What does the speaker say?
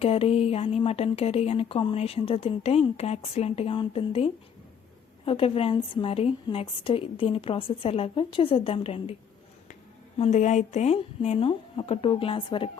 Curry కానీ mutton curry కానీ కాంబినేషన్తో తింటే ఇంకా ఎక్సలెంట్గా ఉంటుంది. ఓకే ఫ్రెండ్స్, మరి నెక్స్ట్ దీని ప్రాసెస్ ఎలాగో చూసేద్దాం రండి. ముందుగా అయితే నేను ఒక 2 గ్లాస్ వరకు.